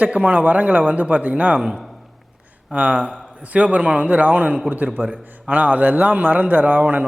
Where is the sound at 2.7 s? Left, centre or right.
Right.